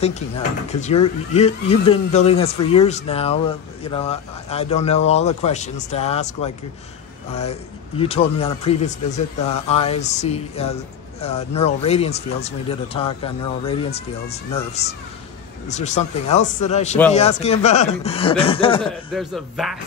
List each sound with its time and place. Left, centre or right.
0.0 s speech: left
8.0 s speech: centre
19.1 s a man's voice: centre